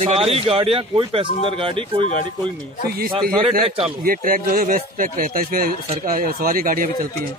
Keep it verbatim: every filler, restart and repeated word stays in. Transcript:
सारी गाड़ियां, कोई पैसेंजर गाड़ी, कोई गाड़ी कोई नहीं। तो ये ये सारे ट्रैक चालू। ये ट्रैक जो है वेस्ट ट्रैक रहता है, इसमें सरकार सवारी गाड़ियां भी चलती हैं।